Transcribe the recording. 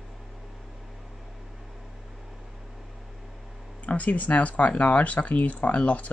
Obviously the snail's quite large, so I can use quite a lot